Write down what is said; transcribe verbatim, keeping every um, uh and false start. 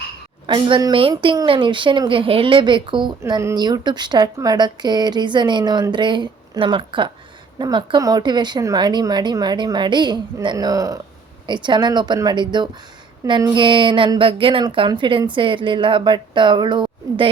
And ಒಂದು main thing ನಾನು ಈ ವಿಷಯ ನಿಮಗೆ ಹೇಳಲೇಬೇಕು. ನನ್ನ ಯೂಟ್ಯೂಬ್ ಸ್ಟಾರ್ಟ್ ಮಾಡೋಕ್ಕೆ ರೀಸನ್ ಏನು ಅಂದರೆ ನಮ್ಮ ಅಕ್ಕ. ನಮ್ಮ ಅಕ್ಕ ಮೋಟಿವೇಶನ್ ಮಾಡಿ ಮಾಡಿ ಮಾಡಿ ಮಾಡಿ ನಾನು ಈ ಚಾನಲ್ ಓಪನ್ ಮಾಡಿದ್ದು. ನನಗೆ ನನ್ನ ಬಗ್ಗೆ ನನ್ನ ಕಾನ್ಫಿಡೆನ್ಸೇ ಇರಲಿಲ್ಲ, ಬಟ್ ಅವಳು.